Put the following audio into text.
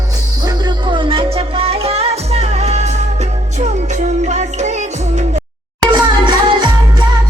घुंगरू कोणाच्या पायाचा, छुम छुम वाजते घुंगरू माझ्या लाडक्या.